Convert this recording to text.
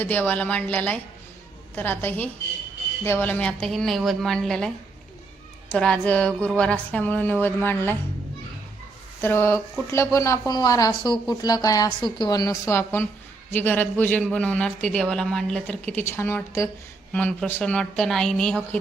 देवाला मांडलेला आहे. तर आता ही देवाला मी आता ही नैवेद्य मांडलेला आहे. तर आज गुरुवार असल्यामुळे नैवेद्य मांडला आहे. तर कुठलं पण आपण वार असो, कुठला काय असो किंवा नसो, आपण जे घरात भोजन बनवणार ते देवाला मांडलं तर किती छान वाटतं, मन प्रसन्न वाटतं. आणि आईने हो.